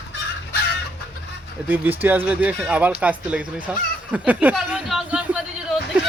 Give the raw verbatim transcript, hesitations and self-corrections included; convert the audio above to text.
এদিকে বৃষ্টি আসবে, এদিকে আবার কাচতে লেগেছে নি সব। কি করবো, জল গরম করে দিয়েছি, রোদ দেখে।